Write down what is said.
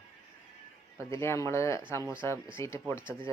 അപ്പോൾ ഇതിൽ നമ്മൾ സമൂസ സീറ്റ് പൊടിച്ചത്.